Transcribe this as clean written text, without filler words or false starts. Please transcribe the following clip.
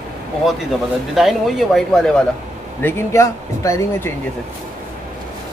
बहुत ही ज़बरदस्त डिज़ाइन वही है वाइट वाले वाला, लेकिन क्या स्टाइलिंग में चेंजेस है।